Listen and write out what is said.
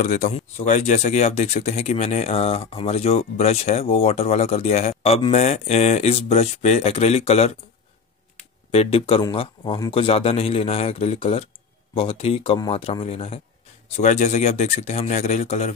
कर देता हूँ। सो गाइस जैसा कि आप देख सकते हैं कि मैंने हमारे जो ब्रश है वो वाटर वाला कर दिया है। अब मैं इस ब्रश पे एक्रेलिक कलर पे डिप करूँगा और हमको ज़्यादा नहीं लेना है एक्रेलिक कलर, बहुत ही कम मात्रा में लेना है। सो गाइस जैसे कि आप देख सकते हैं हमने एक्रेलिक कलर